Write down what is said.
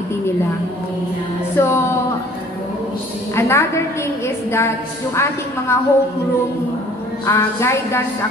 Nila. So, another thing is that yung ating mga homeroom guidance.